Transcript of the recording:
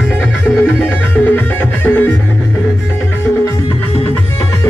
(no speech)